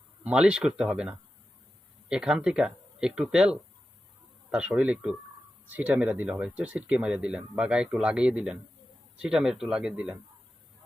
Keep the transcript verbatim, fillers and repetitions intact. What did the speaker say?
মালিশ করতে হবে না। এখান থেকে একটু তেল তার শরীরে একটু ছিটা মেরে দিলে হবে, একটু ছিটকে মেরে দিলেন বা গায়ে একটু লাগিয়ে দিলেন, ছিটা মেরে একটু লাগিয়ে দিলেন।